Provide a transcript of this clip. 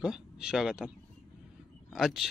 ସ୍ୱାଗତମ। ଆଜ୍।